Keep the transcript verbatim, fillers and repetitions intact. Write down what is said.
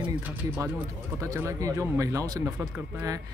नहीं था कि बाद में पता चला कि जो महिलाओं से नफरत करता है।